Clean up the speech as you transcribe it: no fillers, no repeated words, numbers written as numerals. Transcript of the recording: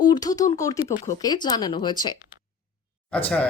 ঊর্ধ্বতন কর্তৃপক্ষকে জানানো হয়েছে। আচ্ছা।